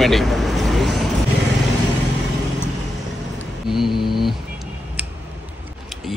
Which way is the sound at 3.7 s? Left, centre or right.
Centre.